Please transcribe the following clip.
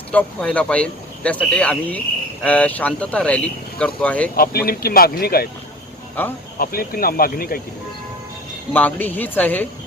Stop व्हायला पाहिजे, त्यासाठी आम्ही शांतता रॅली करतो आहे. आपली नेमकी मागणी काय? हा? आपली नेमकी मागणी काय केली? मागणी हीच आहे.